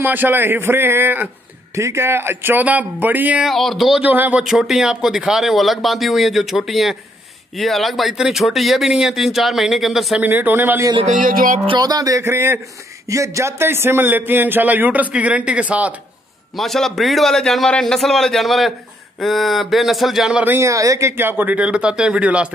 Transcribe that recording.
माशाल्लाह हिफरे हैं, ठीक है, 14 बड़ी हैं और 2 जो हैं वो छोटी हैं, आपको दिखा रहे हैं, वो अलग बांधी हुई हैं। जो छोटी हैं ये अलग, इतनी छोटी ये भी नहीं है, 3-4 महीने के अंदर सेमिनेट होने वाली है। लेकिन ये जो आप 14 देख रहे हैं ये जाते ही सिमन लेती हैं इंशाल्लाह, यूट्रस की गारंटी के साथ। माशाल्लाह ब्रीड वाले जानवर हैं, नस्ल वाले जानवर हैं, बेनस्ल जानवर नहीं है। एक एक की आपको डिटेल बताते हैं, वीडियो लास्ट।